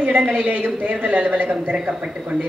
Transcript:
இடங்களிலேயும் தேர்தல் அலுவலகம் திறக்கப்பட்டுக் கொண்டே.